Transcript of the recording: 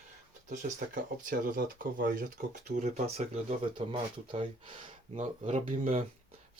To też jest taka opcja dodatkowa i rzadko który pasek LEDowy to ma tutaj. No, robimy.